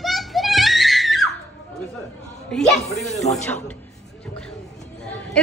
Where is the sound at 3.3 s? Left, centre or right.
Left.